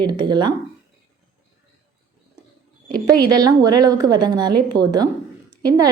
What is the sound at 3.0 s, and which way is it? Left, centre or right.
A woman's voice, centre.